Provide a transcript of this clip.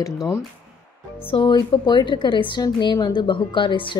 இருந்தோம். ஸோ இப்போ போயிட்டுருக்க ரெஸ்டாரண்ட் நேம் வந்து பஹுக்கா ரெஸ்டாரண்ட்.